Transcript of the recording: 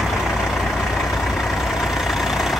(no speech)